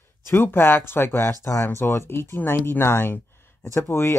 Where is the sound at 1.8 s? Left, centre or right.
Left.